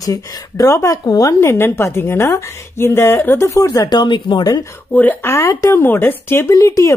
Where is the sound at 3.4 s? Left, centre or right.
Left.